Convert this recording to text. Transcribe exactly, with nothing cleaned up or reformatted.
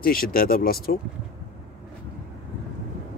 تيشد هذا بلاصتو.